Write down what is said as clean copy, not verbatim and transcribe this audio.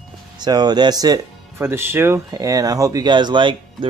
So that's it for the shoe, and I hope you guys like the